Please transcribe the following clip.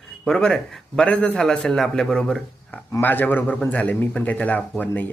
बरोबर आहे. बऱ्याचदा झालं असेल ना आपल्याबरोबर? माझ्याबरोबर पण झालं, मी पण काही त्याला अपवाद नाही.